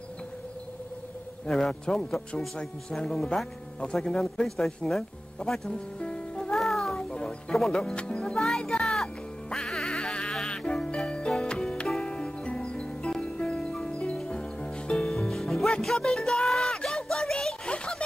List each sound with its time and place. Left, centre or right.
1.5 s a man's voice: centre
2.5 s a man's voice: centre
5.4 s speech: centre
5.9 s music: centre
6.5 s music: centre
7.7 s speech: centre
8.4 s music: centre
10.4 s insect: centre
11.0 s music: centre
14.1 s music: centre
15.0 s music: centre